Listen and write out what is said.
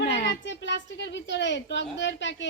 যাচ্ছে প্লাস্টিকের ভিতরে টক দইয়ের প্যাকেট।